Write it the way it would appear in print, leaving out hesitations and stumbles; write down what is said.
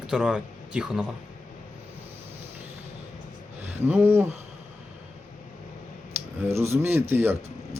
Віктора Тіхонова? Ну, розумієте як?